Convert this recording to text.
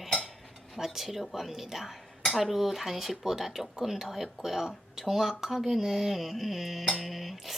마치려고 합니다. 하루 단식보다 조금 더 했고요. 정확하게는.